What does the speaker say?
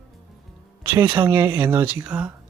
최상의 에너지가